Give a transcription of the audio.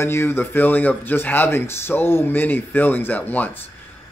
You, the feeling of just having so many feelings at once.